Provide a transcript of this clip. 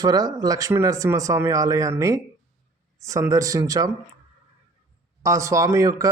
లక్ష్మీ నరసింహస్వామి ఆలయాన్ని సందర్శించాం. ఆ స్వామి యొక్క.